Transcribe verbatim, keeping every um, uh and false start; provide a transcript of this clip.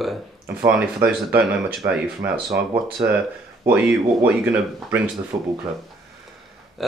And finally, for those that don't know much about you from outside, what uh, what are you what, what are you going to bring to the football club?